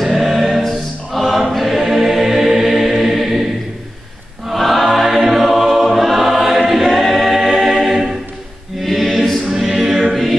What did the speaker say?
Debts are paid. I know my name is clear.